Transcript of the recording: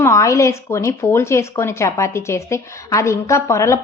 Oil వేసుకొని fold చేసుకొని చపాతీ చేస్తే అది ఇంకా పొరలు.